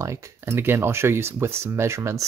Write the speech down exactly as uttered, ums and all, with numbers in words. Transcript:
Like. And again, I'll show you with some measurements.